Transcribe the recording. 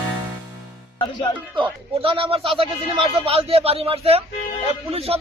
প্রধান আমার চাচাকে যিনি মারছে, বাস দিয়ে বাড়ি মারছে, পুলিশ।